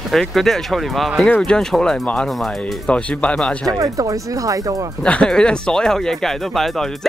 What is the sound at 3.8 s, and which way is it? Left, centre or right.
Speech, right.